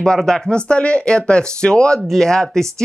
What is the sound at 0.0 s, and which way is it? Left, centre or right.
Speech, centre.